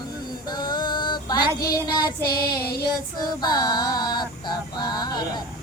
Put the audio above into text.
భజన చేయు సుభక్త పాద.